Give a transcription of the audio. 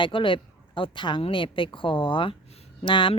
ก็เลยเอาถังเนี่ยไปขอ น้ำ